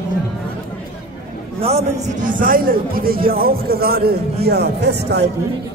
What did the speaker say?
Nahmen sie die Seile, die wir hier auch gerade hier festhalten.